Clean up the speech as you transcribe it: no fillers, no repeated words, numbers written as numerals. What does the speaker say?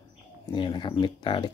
นี่นะครับมิตา